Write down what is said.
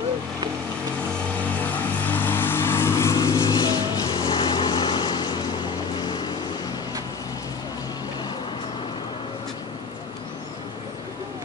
(no speech)